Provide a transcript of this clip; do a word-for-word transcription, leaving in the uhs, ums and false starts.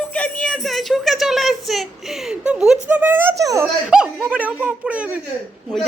শুকে নিয়েছে, শুকে চলে এসছে। তো বুঝতে পেরে গেছো? ও বাবারে, ও পড়ে যাবে। ওই।